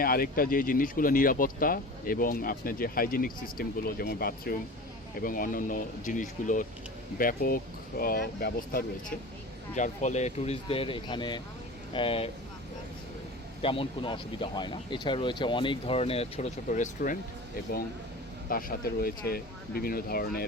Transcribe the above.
আরেকটা যে জিনিসগুলো নিরাপত্তা এবং আপনার যে হাইজিনিক সিস্টেমগুলো, যেমন বাথরুম এবং অন্যান্য জিনিসগুলোর ব্যাপক ব্যবস্থা রয়েছে, যার ফলে ট্যুরিস্টদের এখানে তেমন কোনো অসুবিধা হয় না। এছাড়া রয়েছে অনেক ধরনের ছোট ছোট রেস্টুরেন্ট এবং তার সাথে রয়েছে বিভিন্ন ধরনের।